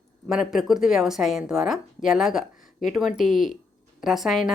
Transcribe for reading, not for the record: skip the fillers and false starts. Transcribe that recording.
మన ప్రకృతి వ్యవసాయం ద్వారా ఎలాగ ఎటువంటి రసాయన.